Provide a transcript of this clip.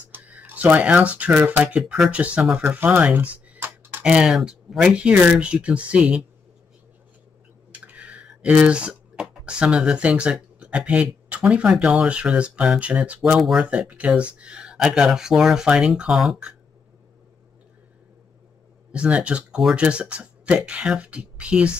So I asked her if I could purchase some of her finds. And right here, as you can see, is some of the things I paid $25 for this bunch, and it's well worth it because I got a Florida Fighting Conch. Isn't that just gorgeous? It's a thick, hefty piece.